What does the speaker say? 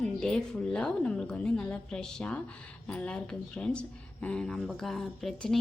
டே ஃபுல்லாக நம்மளுக்கு வந்து நல்லா ஃப்ரெஷ்ஷாக நல்லா இருக்குங்க ஃப்ரெண்ட்ஸ். நம்ம பிரச்சனை.